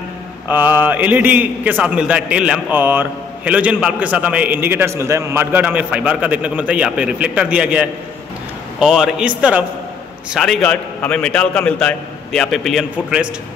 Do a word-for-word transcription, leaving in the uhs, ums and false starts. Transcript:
L E D के साथ मिलता है टेल लैंप और हेलोजन बल्ब के साथ हमें इंडिकेटर्स मिलता है। मडगार्ड हमें फाइबर का देखने को मिलता है। यहाँ पे रिफ्लेक्टर दिया गया है और इस तरफ सारी गार्ड हमें मेटल का मिलता है। यहाँ पे pillion foot rest.